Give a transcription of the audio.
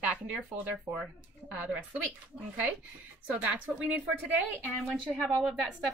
Back into your folder for the rest of the week. Okay, so that's what we need for today. And once you have all of that stuff